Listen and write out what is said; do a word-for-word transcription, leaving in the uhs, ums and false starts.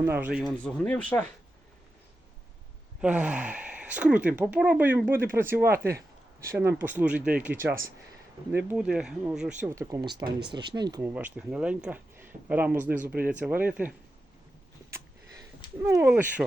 Вона вже і вон зогнивша. Ех, скрутимо, попробуємо, буде працювати. Ще нам послужить деякий час. Не буде, ну, вже все в такому стані страшненькому, бачите, гниленька. Раму знизу прийдеться варити. Ну, але що?